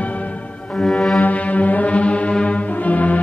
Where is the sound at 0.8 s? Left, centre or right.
Centre.